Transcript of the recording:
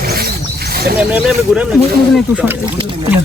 এমনি এমনি এমনি ঘুরে। একটু।